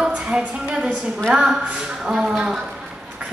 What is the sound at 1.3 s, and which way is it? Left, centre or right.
A woman's voice, centre.